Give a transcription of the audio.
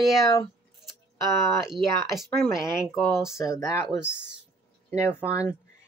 Video. Yeah, I sprained my ankle, so that was no fun.